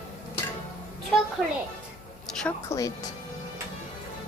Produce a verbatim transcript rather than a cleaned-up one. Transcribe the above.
Chocolate. Chocolate.